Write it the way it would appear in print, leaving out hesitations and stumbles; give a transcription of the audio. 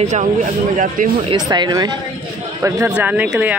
जाऊंगी, अभी मैं जाती हूँ इस साइड में, पर इधर जाने के लिए।